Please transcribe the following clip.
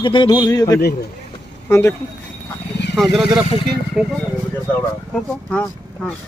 कितनी धूल है ये देख रहे हैं। हाँ देखो, हाँ जरा जरा फूकिए, फूको फूको, हाँ हाँ।